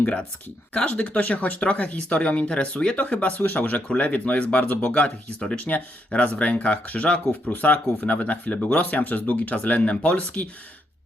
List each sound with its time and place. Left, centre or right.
0.0 s speech: left